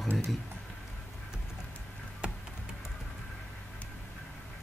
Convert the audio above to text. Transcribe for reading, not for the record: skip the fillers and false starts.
دي.